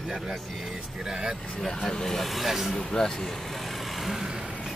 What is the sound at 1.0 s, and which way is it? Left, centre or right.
Speech, right.